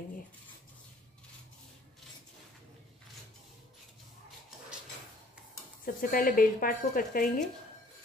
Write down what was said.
सबसे पहले belt part को कट करेंगे।